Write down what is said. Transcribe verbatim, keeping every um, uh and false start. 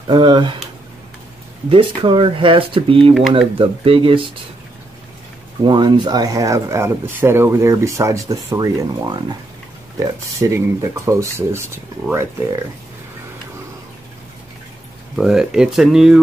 Uh, this car has to be one of the biggest ones I have out of the set over there, besides the three in one that's sitting the closest right there. But it's a new